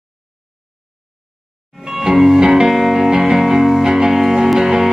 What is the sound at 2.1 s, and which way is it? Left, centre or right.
Music, centre.